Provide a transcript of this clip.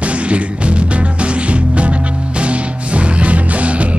Find out.